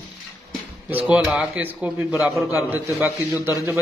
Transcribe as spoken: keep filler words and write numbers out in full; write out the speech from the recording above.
इसको हिला के इसको भी बराबर कर देते। बाकी जो दर्ज।